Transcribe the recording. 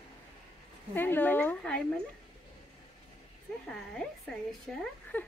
Hello. Hi, Mana. Say hi, Sayesha.